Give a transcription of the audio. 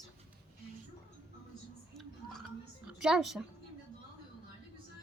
Güzel misin?